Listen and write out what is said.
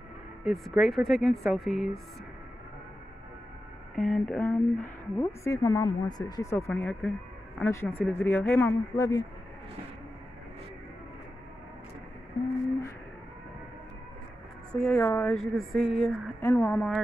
It's great for taking selfies. And we'll see if my mom wants it. She's so funny acting. I know she gonna see this video. Hey mama, love you. So yeah, y'all, as you can see in Walmart.